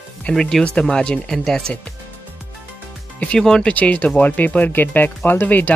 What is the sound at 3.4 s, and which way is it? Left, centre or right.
Speech, centre.